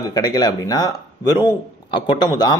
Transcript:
கிடைக்கல அப்படின்னா வெறும் கொட்டமுத்து.